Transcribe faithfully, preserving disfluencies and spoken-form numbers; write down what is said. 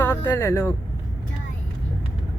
อบด้วยเหรอลูก ใช่